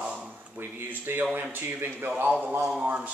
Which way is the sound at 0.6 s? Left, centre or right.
Right.